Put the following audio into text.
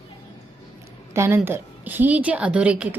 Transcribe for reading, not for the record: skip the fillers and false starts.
त्यानंतर ही जी अधोरेखित.